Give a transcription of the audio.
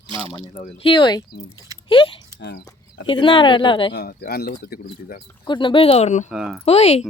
मामाने लावलेलं. ही होय? हम्म. ही? हा. आता ते इथं नारळ लावलाय. हा, ते आणलं होतं तिकडून ते झाड. कुठनं? बेळगाववरनं? हा. होय.